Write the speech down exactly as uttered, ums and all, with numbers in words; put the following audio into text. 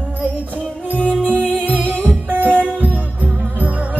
ชีวิตนี้เป็น